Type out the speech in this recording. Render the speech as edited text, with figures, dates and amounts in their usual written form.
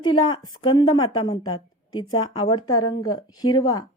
तिला स्कंदमाता म्हणतात. तिचा आवडता रंग हिरवा.